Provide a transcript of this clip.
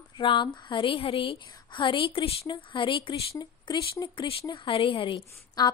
Ram Hare Hare, Hare Krishna Hare Krishna Krishna Krishna Hare Hare. आप।